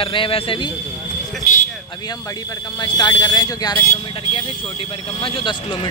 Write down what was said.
कर रहे हैं। वैसे भी अभी हम बड़ी परिक्रमा स्टार्ट कर रहे हैं जो 11 किलोमीटर की है, फिर छोटी परिक्रमा जो 10 किलोमीटर।